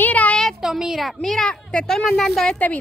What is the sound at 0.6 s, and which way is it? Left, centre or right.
Speech, centre.